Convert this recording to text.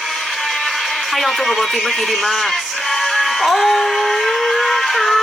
ฮยองจุนกับโบจินเมื่อกี้ดีมาก โอ้